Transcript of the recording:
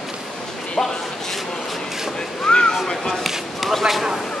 Terus lagi.